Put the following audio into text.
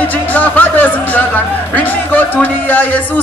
Drink off a dozen dragon. Bring me go to the highest.